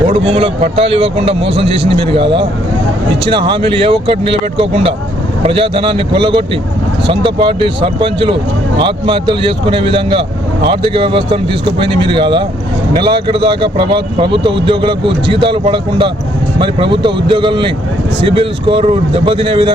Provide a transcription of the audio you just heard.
పోడు భూములకు పట్టాలు ఇవ్వకుండా మోసం చేసింది మీరు కాదా? ఇచ్చిన హామీలు ఏ ఒక్కటి నిలబెట్టుకోకుండా ప్రజాధనాన్ని కొల్లగొట్టి సొంత పార్టీ సర్పంచులు ఆత్మహత్యలు చేసుకునే విధంగా ఆర్థిక వ్యవస్థను తీసుకుపోయింది మీరు కాదా? నెలాఖరు దాకా ప్రభుత్వ ఉద్యోగులకు జీతాలు పడకుండా మరి ప్రభుత్వ ఉద్యోగుల్ని సిబిల్ స్కోరు దెబ్బతినే విధంగా.